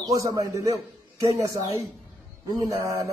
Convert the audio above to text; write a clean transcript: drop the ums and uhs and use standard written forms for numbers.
Kosa maendeleo Kenya saa hii. Mimi na.